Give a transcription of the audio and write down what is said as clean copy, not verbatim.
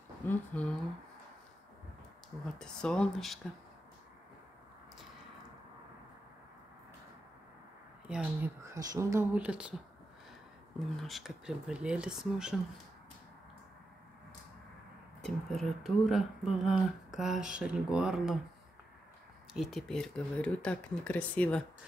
Угу. Вот и солнышко. Я не выхожу на улицу. Немножко приболели с мужем. Температура была, кашель, горло. И теперь говорю так некрасиво.